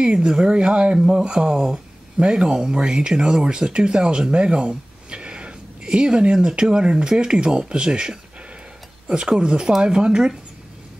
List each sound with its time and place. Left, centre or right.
0.0 s speech: right
2.1 s speech: right
9.3 s speech: centre